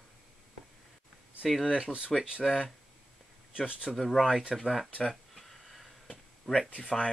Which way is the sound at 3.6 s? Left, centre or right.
Right.